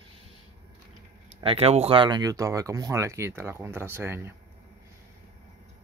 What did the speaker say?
Hay que buscarlo en YouTube a ver cómo se le quita la contraseña.